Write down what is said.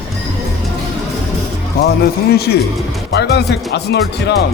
아, 네, 성민 씨. 빨간색 아스널 티랑.